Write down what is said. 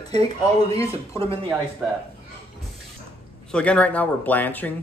Take all of these and put them in the ice bath. So again, right now we're blanching.